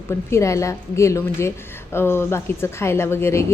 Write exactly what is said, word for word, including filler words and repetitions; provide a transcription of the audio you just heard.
पण फिरायला गेलो, म्हणजे बाकीचं खायला वगैरे.